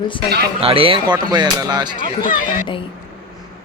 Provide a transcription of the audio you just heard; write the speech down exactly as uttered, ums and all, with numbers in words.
ఆడేం కొట్టబోయాల లాస్ట్. కుదురుతాయి.